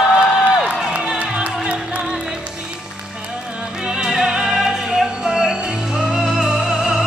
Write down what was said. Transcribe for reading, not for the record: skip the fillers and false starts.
We ask that life be kind. We ask that life be kind.